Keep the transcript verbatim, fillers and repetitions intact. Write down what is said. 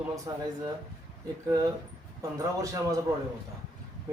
तुम्हाला सांगायचं, एक पंधरा वर्षा माझा प्रॉब्लेम होता.